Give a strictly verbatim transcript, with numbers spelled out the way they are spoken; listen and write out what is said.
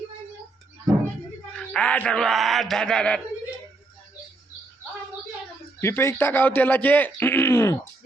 आ, चांगला, आ, धा, धा, धा. पिपे इकता का हो तेलाचे?